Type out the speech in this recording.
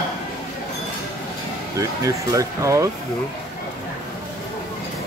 Sieht nicht schlecht aus. Ja.